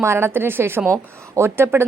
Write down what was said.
മരണത്തിന് ശേഷമോ ഒറ്റപ്പെടുന്ന.